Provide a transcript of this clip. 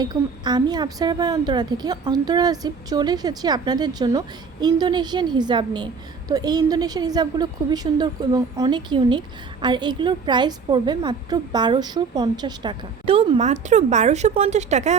আলাইকুম, আমি আফসারা বাই অন্তরা থেকে অন্তরা আসিফ চলে এসেছি আপনাদের জন্য ইন্দোনেশিয়ান হিজাব নিয়ে। তো এই ইন্দোনেশিয়ান হিজাবগুলো খুবই সুন্দর এবং অনেক ইউনিক, আর এগুলোর প্রাইস পড়বে মাত্র 1250 টাকা। তো মাত্র 1250 টাকায়।